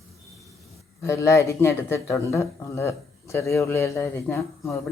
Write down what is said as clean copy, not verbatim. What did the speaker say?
എല്ലാം അരിഞ്ഞെടുത്തിട്ടുണ്ട്. നമ്മൾ ചെറിയ ഉള്ളിയെല്ലാം അരിഞ്ഞ്.